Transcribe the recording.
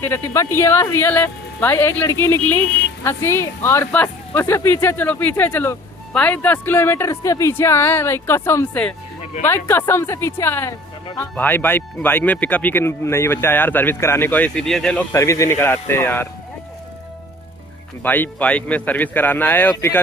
रहती, बट ये बात रियल है भाई। एक लड़की निकली, हंसी और बस उसके पीछे चलो पीछे चलो भाई, 10 किलोमीटर उसके पीछे आए हैं भाई, कसम से भाई, कसम से पीछे आए हैं। भाई बाइक में पिकअप ही नहीं बचा यार सर्विस कराने को, इसीलिए जो लोग सर्विस ही नहीं कराते हैं यार। भाई बाइक में सर्विस कराना है और पिकअप।